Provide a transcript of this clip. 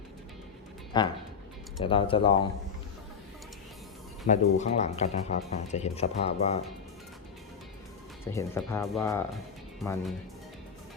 อ่ะเดี๋ยวเราจะลอง มาดูข้างหลังกันนะครับจะเห็นสภาพว่า มัน